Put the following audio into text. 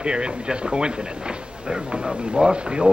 Here isn't just coincidence. There's one of them, boss. The old